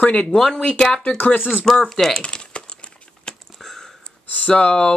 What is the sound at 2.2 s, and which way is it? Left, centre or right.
Typing, left.